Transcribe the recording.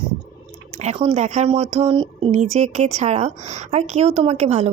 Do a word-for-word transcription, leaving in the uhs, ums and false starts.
এখন দেখার মতন নিজেকে ছাড়া আর কেউ তোমাকে ভালো।